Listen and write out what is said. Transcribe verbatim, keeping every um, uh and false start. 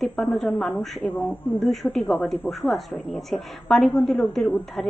তিপ্পান্ন জন মানুষ এবং দুইশোটি গবাদি পশু আশ্রয় নিয়েছে। পানিবন্দী লোকদের উদ্ধারে।